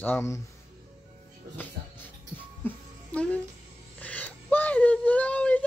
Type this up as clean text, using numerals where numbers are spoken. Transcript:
Why does it always